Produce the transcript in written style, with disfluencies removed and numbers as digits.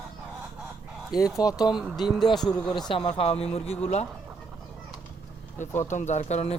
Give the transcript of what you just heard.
এই প্রথম ডিম দেওয়া শুরু করেছে আমার ফার্মি মুরগিগুলা, এই প্রথম, যার কারণে।